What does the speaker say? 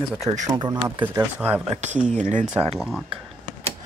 It's a traditional doorknob because it does have a key and an inside lock.